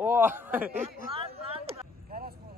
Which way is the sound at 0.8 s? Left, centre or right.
Centre.